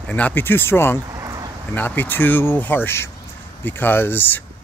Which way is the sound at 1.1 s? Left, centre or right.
Right.